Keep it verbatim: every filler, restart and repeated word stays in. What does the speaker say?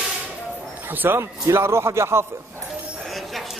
حسام يلعن روحك يا حافظ.